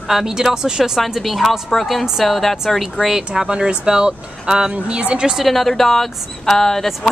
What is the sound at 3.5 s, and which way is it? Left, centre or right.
Speech, right.